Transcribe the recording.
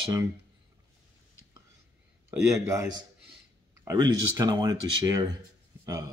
Him. But yeah, guys, I really just kind of wanted to share.